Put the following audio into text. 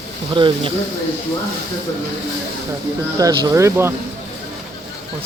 В гривнях. Так, тут теж риба. Ось.